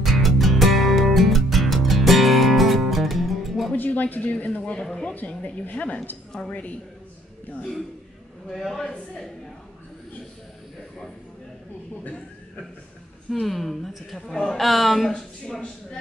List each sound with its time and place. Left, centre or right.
0.0 s music: centre
3.7 s speech: left
4.7 s speech: centre
5.1 s a woman's voice: left
6.3 s speech: left
8.5 s speech: centre
13.5 s speech: centre